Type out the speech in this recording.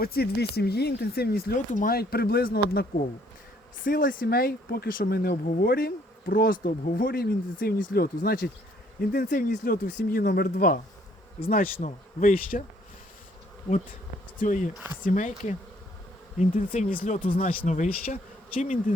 Оці дві сім'ї інтенсивність льоту мають приблизно однакову. Сила сімей поки що ми не обговорюємо, просто обговорюємо інтенсивність льоту. Значить, інтенсивність льоту в сім'ї номер 2 значно вища. От в цієї сімейки інтенсивність льоту значно вища, чим інтенсивність.